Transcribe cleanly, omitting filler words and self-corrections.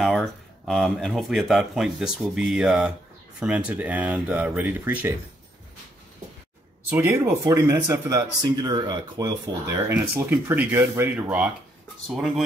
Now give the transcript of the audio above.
Hour, and hopefully at that point this will be fermented and ready to preshape. So we gave it about 40 minutes after that singular coil fold there, and it's looking pretty good, ready to rock. So what I'm going